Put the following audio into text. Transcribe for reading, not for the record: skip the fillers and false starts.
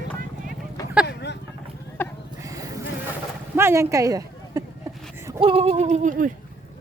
มายังไกลเลย อุ้ยอุ้ยอุ้ยอุ้ย